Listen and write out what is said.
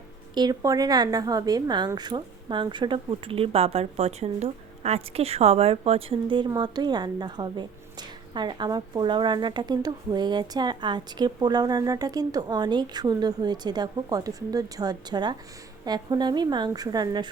এরপরে রান্না হবে মাংস। মাংসটা পুটুলির বাবার পছন্দ, আজকে সবার পছন্দের মতোই রান্না হবে। আর আমার পোলাও রান্নাটা কিন্তু হয়ে গেছে। আর আজকের পোলাও রান্নাটা কিন্তু অনেক সুন্দর হয়েছে, দেখো কত সুন্দর ঝরঝরা। এখন আমি মাংস রান্না।